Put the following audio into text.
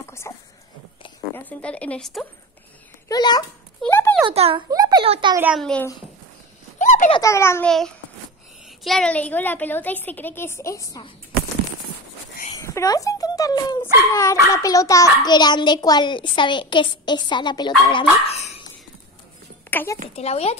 Cosa. Me voy a sentar en esto. Lola, ¿y la pelota? ¿Y la pelota grande? ¿Y la pelota grande? Claro, le digo la pelota y se cree que es esa. Pero vamos a intentarle enseñar la pelota grande. ¿Cuál sabe que es esa, la pelota grande? Cállate, te la voy a